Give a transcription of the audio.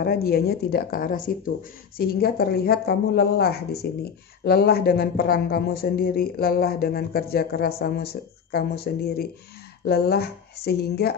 Dianya tidak ke arah situ, sehingga terlihat kamu lelah di sini, lelah dengan perang kamu sendiri, lelah dengan kerja keras kamu sendiri, lelah sehingga.